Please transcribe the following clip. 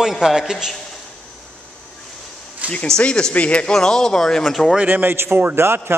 Package. You can see this vehicle in all of our inventory at mhford.com.